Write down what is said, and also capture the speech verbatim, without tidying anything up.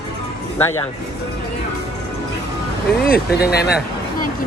ได้ยัง อือเป็นยังไงน่ะ น่ากิน.